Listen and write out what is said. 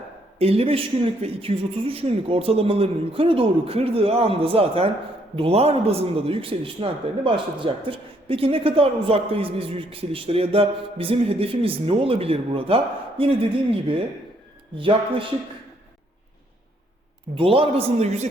55 günlük ve 233 günlük ortalamalarını yukarı doğru kırdığı anda zaten dolar bazında da yükseliş trendlerini başlatacaktır. Peki ne kadar uzaktayız biz yükselişlere ya da bizim hedefimiz ne olabilir burada? Yine dediğim gibi yaklaşık dolar bazında